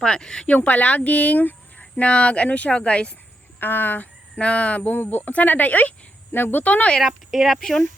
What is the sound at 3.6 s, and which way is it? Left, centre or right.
Speech, left.